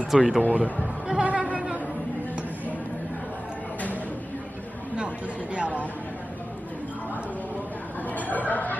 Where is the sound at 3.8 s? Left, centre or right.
Left.